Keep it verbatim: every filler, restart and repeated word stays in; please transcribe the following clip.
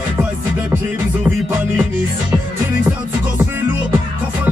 Weiß, sie bleibt kleben, so wie Paninis. Trainingsanzug aus Velour, Koffer.